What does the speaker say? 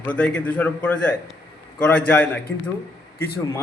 সম্প্রদায়কে দোষারোপ করা যায়? করা যায় না। কিন্তু কিছু।